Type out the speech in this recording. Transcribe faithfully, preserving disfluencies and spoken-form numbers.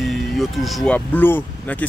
Yo toujou ap blo nan.